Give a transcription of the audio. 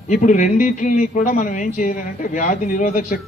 ఇప్పుడు రెండింటిని కూడా మనం ఏం చేయాలంటే వ్యాధి నిరోధక శక్తి.